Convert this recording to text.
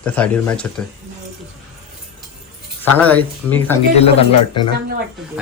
त्या साडीवर मॅच होतोय. सांगा गाईज, मी सांगितलेलं चांगलं वाटतं ना? चांगलं वाटतं.